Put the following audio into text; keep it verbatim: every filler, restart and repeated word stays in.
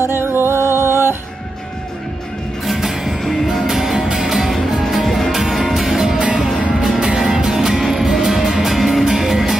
を。